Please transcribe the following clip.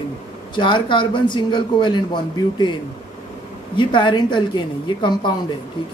4 carbon single covalent bond, butane. ये parent alkane है, ये कंपाउंड है, ठीक।